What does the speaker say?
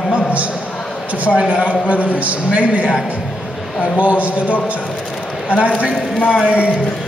Months to find out whether this maniac was the Doctor. And I think my